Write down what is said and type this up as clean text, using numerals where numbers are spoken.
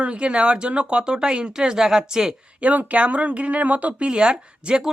নেওয়ার জন্য কতটা ইন্টারেস্ট দেখাচ্ছে এবং ক্যামেরন গ্রিনের মতো প্লেয়ার যে কোনো।